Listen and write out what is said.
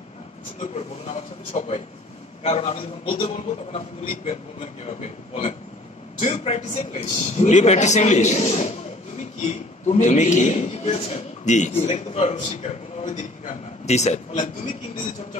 সুন্দর করে বলুন আমার সাথে সবাই, কারণ আমি যখন বলতে বলবো তখন আপনি তো লিখবেন, বলবেন কিভাবে? বলেন, Do you practice English? Do you practice English? তুমি কি তুমি কি? কি পেয়েছেন? জি। এটা কিন্তু রস্বইকার, কোনোভাবে দীর্ঘিকার না। জি স্যার। বলেন, তুমি কি ইংরেজি চর্চা